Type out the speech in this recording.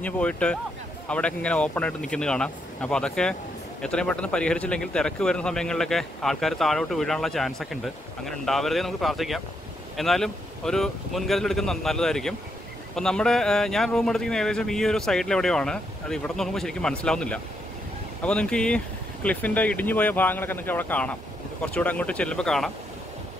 പോയിട്ട് അവിടെയൊക്കെ ഇങ്ങനെ ഓപ്പണായിട്ട് നിൽക്കുന്നത് കാണാം. അപ്പോൾ അതൊക്കെ എത്രയും പെട്ടെന്ന് പരിഹരിച്ചില്ലെങ്കിൽ തിരക്ക് വരുന്ന സമയങ്ങളിലൊക്കെ ആൾക്കാർ താഴോട്ട് വീഴാനുള്ള ചാൻസൊക്കെ ഉണ്ട്. അങ്ങനെ ഉണ്ടാവരുതേ നമുക്ക് പ്രാർത്ഥിക്കാം. എന്നാലും ഒരു മുൻകരുതലെടുക്കുന്ന നല്ലതായിരിക്കും. അപ്പം നമ്മുടെ ഞാൻ റൂം എടുത്തിരിക്കുന്ന ഏകദേശം ഈ ഒരു സൈഡിൽ എവിടെയാണ്. അത് ഇവിടെ നോക്കുമ്പോൾ ശരിക്കും മനസ്സിലാവുന്നില്ല. അപ്പോൾ നിങ്ങൾക്ക് ഈ ക്ലിഫിന്റെ ഇടിഞ്ഞു പോയ ഭാഗങ്ങളൊക്കെ നിങ്ങൾക്ക് അവിടെ കാണാം. നമുക്ക് കുറച്ചുകൂടെ അങ്ങോട്ട് ചെല്ലുമ്പോൾ കാണാം.